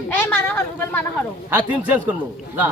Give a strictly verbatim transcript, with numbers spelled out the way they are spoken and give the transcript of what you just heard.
এই মানা হর রুবেল, মানা হরো। হ্যাঁ, টিম চেঞ্জ করবো যা।